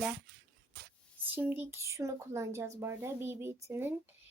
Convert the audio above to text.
Şimdi şunu kullanacağız bu arada. BBT'nin.